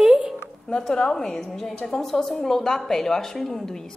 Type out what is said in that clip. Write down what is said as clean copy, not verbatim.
Natural mesmo, gente. É como se fosse um glow da pele. Eu acho lindo isso.